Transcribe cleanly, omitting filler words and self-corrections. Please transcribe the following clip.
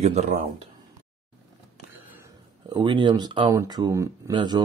Round. Williams owned two major.